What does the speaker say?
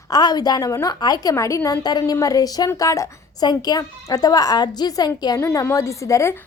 ಆ ವಿಧಾನವನ್ನು ಆಯ್ಕೆ ಮಾಡಿ. ನಂತರ ನಿಮ್ಮ ರೇಷನ್ ಕಾರ್ಡ್ ಸಂಖ್ಯೆ ಅಥವಾ ಅರ್ಜಿ ಸಂಖ್ಯೆಯನ್ನು ನಮೂದಿಸಿದರೆ.